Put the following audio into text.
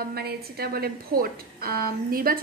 মানে যেটা বলে ভোট, নির্বাচন।